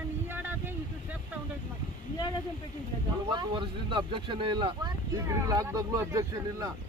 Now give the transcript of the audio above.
ఈ ఏడాది ఇటు చేస్తా ఉండేది మాకు. ఈ ఏడాది పెట్టింది. 40 ವರ್ಷದಿಂದ ಅಬ್ಜೆಕ್ಷನ್ ಇಲ್ಲ. ಈ ಗಿಡಗಳು ಹಾಕ್ದಾಗ್ಲೂ ಅಬ್ಜೆಕ್ಷನ್ ಇಲ್ಲ.